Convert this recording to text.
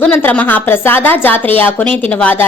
ನಂತರ ಮಹಾಪ್ರಸಾದ. ಜಾತ್ರೆಯ ಕೊನೆ ದಿನವಾದ.